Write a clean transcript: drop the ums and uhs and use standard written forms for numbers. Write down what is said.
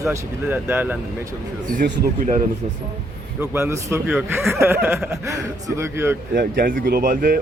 Güzel şekilde değerlendirmeye çalışıyorum. Sizin Sudoku ile aranız nasıl? Yok, bende sudoku yok. Sudoku yok. Ya kendinizi globalde.